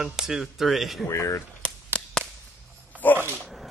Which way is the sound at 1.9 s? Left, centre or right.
Left.